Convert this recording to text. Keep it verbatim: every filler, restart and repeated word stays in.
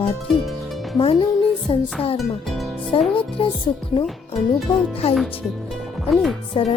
માનવને સંસારમાં સર્વત્ર સુખનો અનુભવ થાય છે અને સરળ.